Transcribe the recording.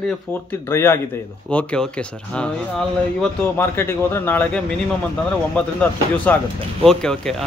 ಪೂರ್ತಿ ಡ್ರೈ ಆಗಿದೆ ಇದು. Okay okay sir. ಅಲ್ಲಿ ಇವತ್ತು ಮಾರ್ಕೆಟಿಗೆ ಹೋದ್ರೆ ನಾಳೆಗೆ ಮಿನಿಮಮ್ ಅಂತಂದ್ರೆ 9ರಿಂದ 10 ದಿವಸ ಆಗುತ್ತೆ. Okay okay.